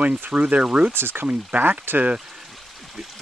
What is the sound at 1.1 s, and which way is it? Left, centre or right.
Speech, right.